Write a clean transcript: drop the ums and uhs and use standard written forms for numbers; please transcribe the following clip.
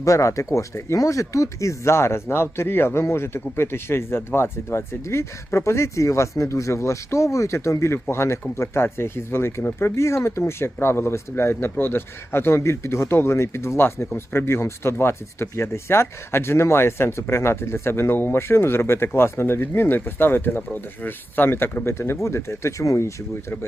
Збирати кошти. І може, тут і зараз на Авторія ви можете купити щось за 20-22. Пропозиції вас не дуже влаштовують, автомобілі в поганих комплектаціях із великими пробігами, тому що, як правило, виставляють на продаж автомобіль, підготовлений під власником з пробігом 120-150, адже немає сенсу пригнати для себе нову машину, зробити класно на відмінно і поставити на продаж. Ви ж самі так робити не будете, то чому інші будуть робити?